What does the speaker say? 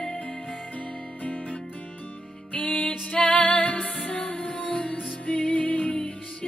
Each time someone speaks.